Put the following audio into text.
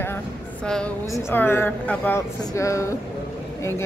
So we are about to go and get.